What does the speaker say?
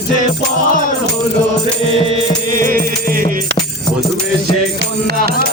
যে পর হলো রে, বধূ বেশে কন্যা।